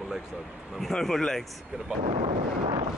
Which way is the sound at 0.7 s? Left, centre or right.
Centre.